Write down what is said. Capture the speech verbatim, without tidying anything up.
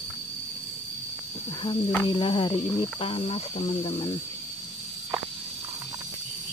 Alhamdulillah hari ini panas teman-teman.